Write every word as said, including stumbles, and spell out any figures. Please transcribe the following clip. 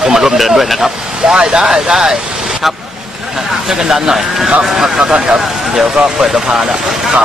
ก็มาร่วมเดินด้วยนะครับ ได้ได้ได้ ครับ ช่วยกันดันหน่อย ครับครับครับท่านครับ เดี๋ยวก็เปิดสภาแล้ว